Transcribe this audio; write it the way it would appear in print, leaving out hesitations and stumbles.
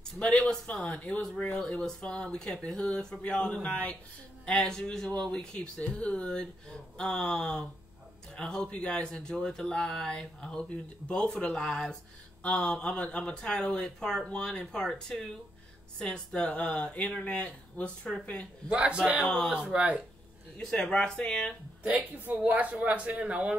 But it was fun. It was real. It was fun. We kept it hood from y'all tonight. As usual, we keeps it hood. I hope you guys enjoyed the live. I hope you both of the lives. I'm gonna title it part 1 and part 2 since the internet was tripping. Roxanne was right. You said Roxanne? Thank you for watching, Roxanne. I want